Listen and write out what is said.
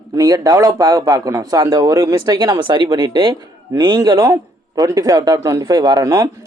நீங்கள் டெவலப் ஆக பார்க்கணும். ஸோ அந்த ஒரு மிஸ்டேக்கை நம்ம சரி பண்ணிவிட்டு நீங்களும் 25 out of 25 வரணும்.